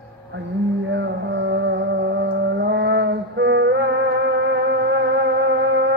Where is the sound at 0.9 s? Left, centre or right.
Right.